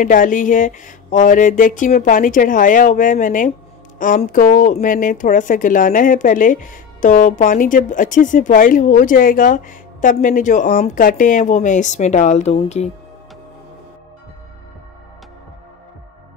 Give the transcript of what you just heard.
डाली है और देगची में पानी चढ़ाया हुआ है मैंने। आम को मैंने थोड़ा सा गलाना है पहले, तो पानी जब अच्छे से बॉईल हो जाएगा तब मैंने जो आम काटे हैं वो मैं इसमें डाल दूँगी।